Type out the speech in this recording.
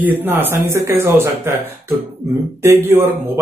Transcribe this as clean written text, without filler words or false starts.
ये इतना आसानी से कैसे हो सकता है? तो take your mobile.